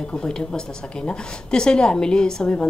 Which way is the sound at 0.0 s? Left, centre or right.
Centre.